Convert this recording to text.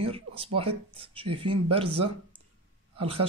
أصبحت شايفين بارزة على الخشب.